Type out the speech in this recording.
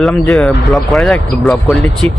বললাম যে ব্লগ করা যাক, তো ব্লগ করে নিচ্ছি।